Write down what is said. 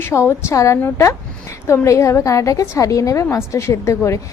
সহজ ছাড়ানোটা। তোমরা এইভাবে কাঁটাটাকে ছাড়িয়ে নেবে মাছটা সেদ্ধ করে।